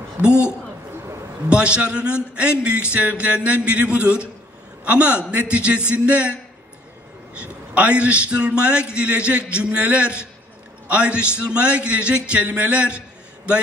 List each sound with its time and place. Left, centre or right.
1.5 s a man's voice: centre
7.7 s a man's voice: right